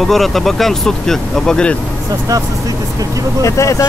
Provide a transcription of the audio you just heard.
Город Абакан в сутки обогреть. Состав состоит из скольки вагонов? Это